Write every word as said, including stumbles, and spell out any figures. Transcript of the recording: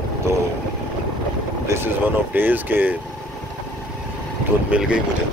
तो this is one of days के धुंध मिल गई मुझे।